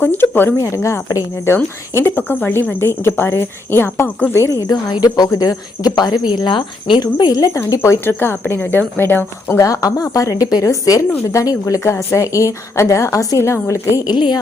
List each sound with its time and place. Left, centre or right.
0.0 s speech: left
0.5 s a woman's voice: left
4.7 s speech: left
7.0 s a woman's voice: left
7.7 s speech: left
9.6 s a woman's voice: left
14.1 s speech: left